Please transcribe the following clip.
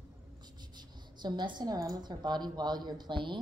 So messing around with her body while you're playing.